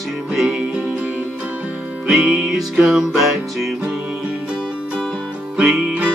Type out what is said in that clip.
To me. Please come back to me. Please.